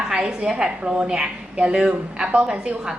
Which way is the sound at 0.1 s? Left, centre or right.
Centre.